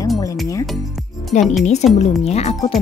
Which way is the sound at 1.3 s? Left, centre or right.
Left.